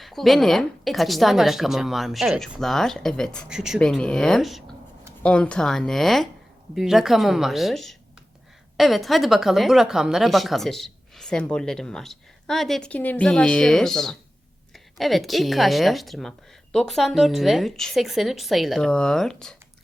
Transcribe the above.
Benim kaç tane rakamım varmış çocuklar? Evet. Küçüktür. Benim 10 tane rakamım var. Evet, hadi bakalım bu rakamlara bakalım. Eşittir sembollerim var. Hadi etkinliğimize başlayalım o zaman. Evet, 2, ilk karşılaştırmam. 94 ve 3, 83 sayıları. 4,